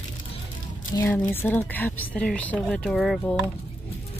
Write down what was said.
Yeah, and these little cups that are so adorable.